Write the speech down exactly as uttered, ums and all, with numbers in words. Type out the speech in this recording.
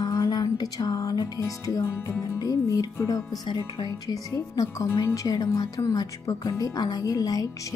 చాలా అంటే చాలా టేస్ట్గా ఉంటుందండి. మీరు కూడా ఒకసారి ట్రై చేసి నాకు కామెంట్ చేయడం మాత్రం మర్చిపోకండి. అలాగే లైక్, షేర్.